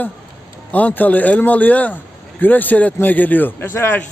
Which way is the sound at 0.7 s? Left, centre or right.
Left.